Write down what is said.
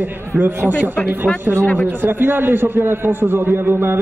Le France Poney Cross Challenge, c'est la finale des championnats de France aujourd'hui à Vaumas.